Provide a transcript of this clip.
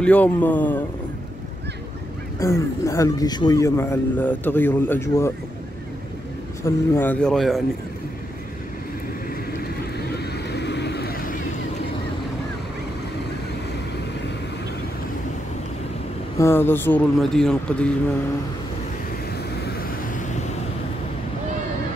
اليوم حلقي شوية مع تغير الأجواء، فالمعذرة يعني. هذا سور المدينة القديمة.